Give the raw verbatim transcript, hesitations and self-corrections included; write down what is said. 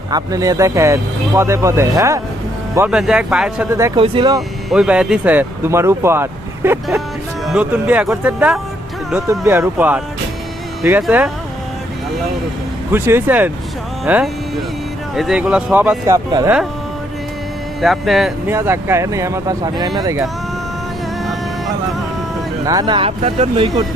আপনি নিয়ে দেখেন পদে পদে, হ্যাঁ বলবেন যে এক ভাইয়ের সাথে দেখা হয়েছিল, ওই ভাইয়া দিছে তোমার উপহার। নতুন বিয়া করছেন না, নতুন বিয়ার উপহার। ঠিক আছে, খুশি হয়েছেন? হ্যাঁ, এই যে এগুলা সব আজকে আপনার। হ্যাঁ, তা আপনি নিয়ে যাক, নেই আমার পাশে, আমি নাইমা দেখা। না না, আপনার জন্যই করছি।